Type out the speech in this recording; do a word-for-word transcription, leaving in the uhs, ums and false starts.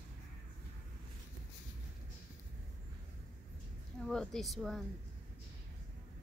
How about this one?